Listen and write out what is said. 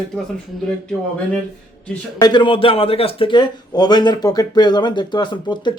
দেখতে পাচ্ছেন সুন্দর একটি ওভেনের টি টাইপের মধ্যে আমাদের কাছ থেকে ওভেনের পকেট পেয়ে যাবেন। দেখতে পাচ্ছেন প্রত্যেক।